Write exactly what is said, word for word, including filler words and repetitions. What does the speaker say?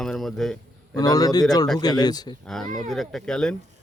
গ্রামের মধ্যে এটা মানে already জল নদীর একটা ক্যালেন। ঢুকে গিয়েছে। হ্যাঁ, নদীর একটা ক্যালেন।